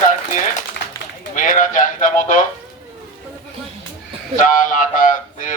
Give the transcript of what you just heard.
Card দিয়ে মেয়েরা চাহিদা মতো চাল, আটা দিয়ে।